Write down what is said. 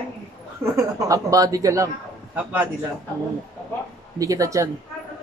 Half body ka lang. Half body lang. Oo. Hindi kita tiyan.